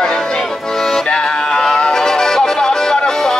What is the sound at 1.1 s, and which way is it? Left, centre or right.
Music, left.